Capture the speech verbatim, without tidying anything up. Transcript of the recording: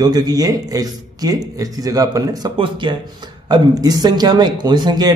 क्यों? क्योंकि ये x के x की जगह अपन ने सपोज किया है। अब इस संख्या में कौन सी संख्या?